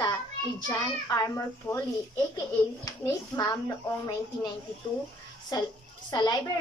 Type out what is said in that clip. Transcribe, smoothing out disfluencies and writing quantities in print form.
Ni John Armour Foley aka Nate Mom noong 1992 sa Library.